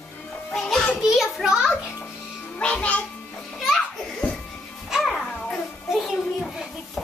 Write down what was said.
It could be a frog. Ow. It can be a ribbit.